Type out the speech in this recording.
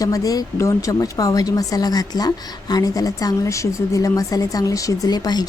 त्यामध्ये 2 चमच पावभाजी मसाला घातला आणि त्याला चांगलं शिजू दिलं. मसाले चांगले शिजले पाहिजे.